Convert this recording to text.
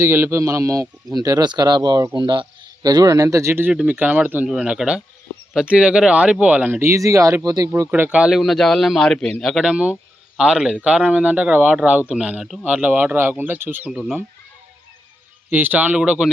వెళ్ళిపోయి మనము టెర్రస్ ఖరాబ్ అవ్వకుండా. ఇక చూడండి ఎంత జిడ్డు జిడ్డు మీకు కనబడుతుంది చూడండి. అక్కడ ప్రతి దగ్గర ఆరిపోవాలన్నట్టు. ఈజీగా ఆరిపోతే ఇప్పుడు ఇక్కడ ఖాళీ ఉన్న జాగాలనేమో ఆరిపోయింది, అక్కడేమో ఆరలేదు. కారణం ఏంటంటే అక్కడ వాటర్ ఆగుతున్నాయి అన్నట్టు. అట్లా వాటర్ ఆగకుండా చూసుకుంటున్నాం. ఈ స్టాండ్లు కూడా కొన్ని.